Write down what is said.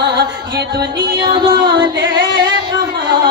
ये दुनिया वाले।